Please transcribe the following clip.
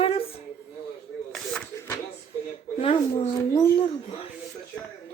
Зараз. Нормально, нормально.